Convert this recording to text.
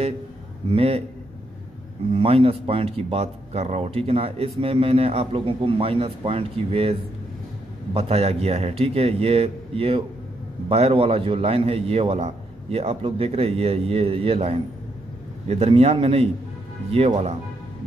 मैं minus point की बात कर रहा हूँ, ठीक है ना। इसमें मैंने आप लोगों को माइनस पॉइंट की वेज बताया गया है, ठीक है। ये बाहर वाला जो लाइन है, ये वाला, ये आप लोग देख रहे हैं, ये लाइन, ये दरमियान में नहीं, ये वाला।